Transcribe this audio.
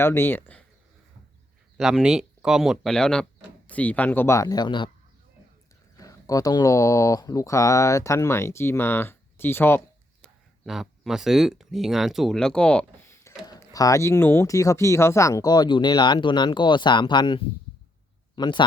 วนี้ ลำนี้ก็หมดไปแล้วนะครับ 4,000 กว่าบาทแล้วนะครับ ก็ต้องรอลูกค้าท่านใหม่ที่มาที่ชอบ นะครับ มาซื้อตัวนี้งานศูนย์แล้วก็ ผายิงหนูที่เขาพี่เขาสั่งก็อยู่ในร้านตัวนั้นก็3,000มัน